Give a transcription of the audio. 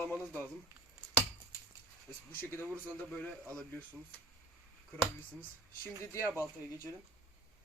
Almanız lazım. Bu şekilde vurursanız da böyle alabiliyorsunuz. Kırabilirsiniz. Şimdi diğer baltaya geçelim.